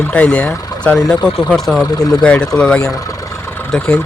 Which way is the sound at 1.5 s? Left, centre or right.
Centre.